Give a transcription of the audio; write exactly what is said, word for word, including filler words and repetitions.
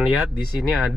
Lihat di sini ada.